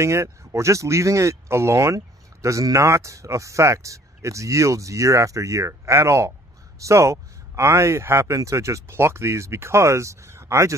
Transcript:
It or just leaving it alone does not affect its yields year after year at all. So I happen to just pluck these because I just